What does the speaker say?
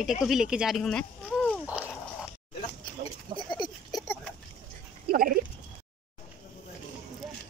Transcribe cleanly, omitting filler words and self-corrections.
बेटे को भी लेके जा रही हूँ मैं।